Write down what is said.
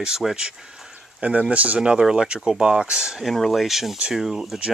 Switch. And then this is another electrical box in relation to the